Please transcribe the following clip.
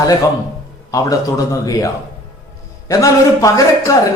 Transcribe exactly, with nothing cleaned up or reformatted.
കലഹം അവിടെ തുടങ്ങുകയാണ്. എന്നാൽ ഒരു പകരക്കാരൻ.